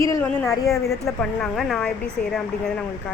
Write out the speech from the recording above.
ஈரல் வந்து நிறைய விதத்தில் பண்ணலாங்க. நான் எப்படி செய்கிறேன் அப்படிங்கிறத நான் உங்களுக்கு.